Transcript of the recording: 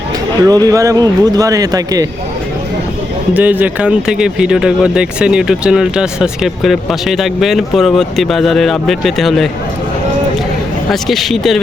রবিবার এবং বুধবার হয়ে থাকে। যে যেখান থেকে ভিডিওটা দেখছেন, ইউটিউব চ্যানেলটা সাবস্ক্রাইব করে পাশেই থাকবেন পরবর্তী বাজারের আপডেট পেতে হলে। আজকে শীতের।